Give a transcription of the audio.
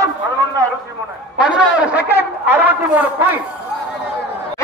11 63. 11 second 63 point.